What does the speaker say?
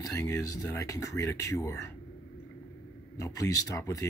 Thing is that I can create a cure. Now please stop with the